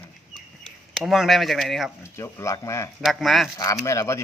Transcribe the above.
มะม่วงได้มาจากไหนนี่ครับ จกหลักมา ดักมา ถามแม่ละว่า